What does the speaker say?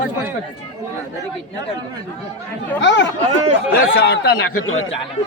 લે, સાવટા નાખે તો ચાલે.